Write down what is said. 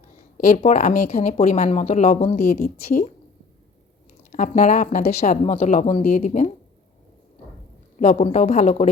এরপর আমি এখানে পরিমাণ মতো লবণ দিয়ে দিচ্ছি। আপনারা আপনাদের স্বাদ মতো লবণ দিয়ে দিবেন। লবণটাও ভালো করে